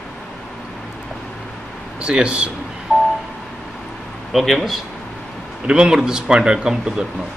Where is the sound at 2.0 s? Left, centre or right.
Centre.